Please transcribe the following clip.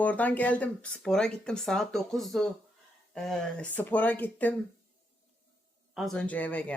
Spordan geldim. Spora gittim. Saat 9'du. Spora gittim. Az önce eve geldim.